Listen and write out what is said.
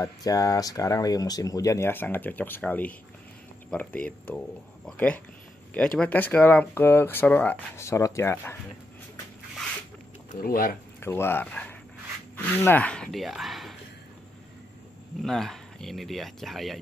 Cuaca sekarang lagi musim hujan ya, sangat cocok sekali. Seperti itu. Oke. Oke, coba tes ke sorot, sorotnya. Keluar. Keluar. Nah, dia. Nah, ini dia cahaya.